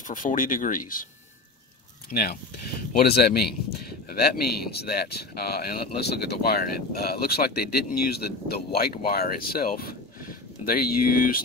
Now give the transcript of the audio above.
For 40 degrees. Now, what does that mean? That means that, and let's look at the wire. It looks like they didn't use the white wire itself. They used